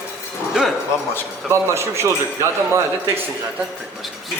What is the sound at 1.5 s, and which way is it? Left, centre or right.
Speech, right.